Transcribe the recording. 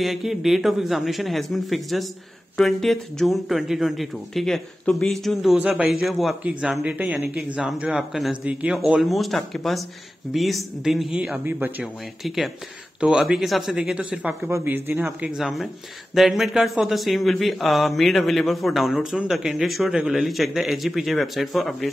है कि date of examination has been fixed as 20 June 2022, ठीक है। तो 20 जून 2022 जो है वो आपकी एग्जाम डेट है, यानी कि एग्जाम जो है आपका नजदीकी है, ऑलमोस्ट आपके पास 20 दिन ही अभी बचे हुए हैं, ठीक है। तो अभी के हिसाब से देखें तो सिर्फ आपके पास 20 दिन है आपके एग्जाम में। The admit card for the same will be made available for download soon. The candidate should regularly check the SGPGI website for update.